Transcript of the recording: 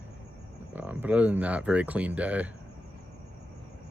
But other than that, very clean day.